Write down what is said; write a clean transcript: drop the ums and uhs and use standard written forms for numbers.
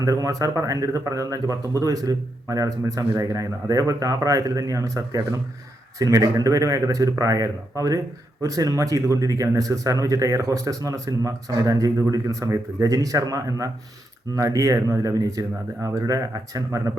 Chandrakumar sir എന്റെ അടുത്ത് പറഞ്ഞതെന്ന് വെച്ചാൽ 19 വയസ്സിൽ മലയാള സിനിമയിൽ സംവിധായകനായിരുന്നു. അതേപോലത്തെ ആ പ്രായത്തിൽ തന്നെയാണ് സത്യേട്ടനും സിനിമയിലേക്ക്. രണ്ടുപേരും ഏകദേശം ഒരു പ്രായമായിരുന്നു. അപ്പോൾ അവർ ഒരു സിനിമ ചെയ്തുകൊണ്ടിരിക്കുകയാണ്. നസീർ സാറിനെ വെച്ചിട്ട് എയർ ഹോസ്റ്റസ് എന്ന് പറഞ്ഞ സിനിമ സംവിധാനം ചെയ്തുകൊണ്ടിരിക്കുന്ന സമയത്ത് രജനി ശർമ്മ എന്ന നടിയായിരുന്നു അതിൽ അഭിനയിച്ചിരുന്നത്. അത് അവരുടെ അച്ഛൻ മരണപ്പെട്ടു.